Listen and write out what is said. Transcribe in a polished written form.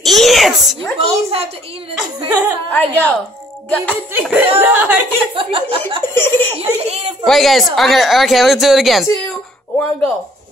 Eat it! You both have to eat it at the same time. All right, go. Go. You have to eat it for Wait, guys. Okay, let's do it again. 2, 1, go.